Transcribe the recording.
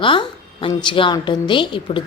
మంచిగా ఉంటుంది. ఇప్పుడు.